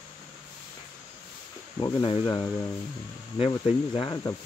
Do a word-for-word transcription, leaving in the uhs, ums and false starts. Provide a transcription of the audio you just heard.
Mỗi cái này bây giờ nếu mà tính giá tầm.